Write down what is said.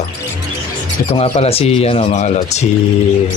Ito nga pala si ano mga lods, si